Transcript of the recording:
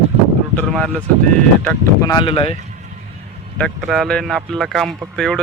Rotor मारल्यासाठी tractor पण आलेला आहे. ट्रॅक्टर आलं आहे आणि आपल्याला काम फक्त एवढं.